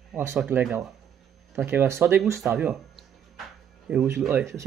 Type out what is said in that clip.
Olha só que legal. Então aqui agora é só degustar, viu? Eu uso, olha,